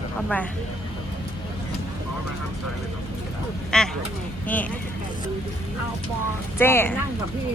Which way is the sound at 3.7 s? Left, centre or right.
Centre.